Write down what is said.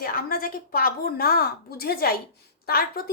আমরা যাকে পাবো না বুঝে যাই, তার প্রতি।